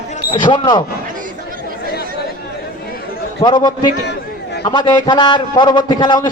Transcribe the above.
0। পরবর্তী আমাদের এই খেলার পরবর্তী খেলা।